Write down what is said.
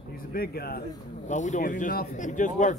He's a big guy. All we doing is just work.